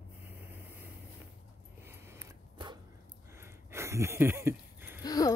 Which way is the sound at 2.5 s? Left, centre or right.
Centre.